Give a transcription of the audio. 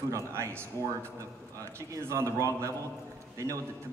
Food on ice, or if the chicken is on the wrong level, they know to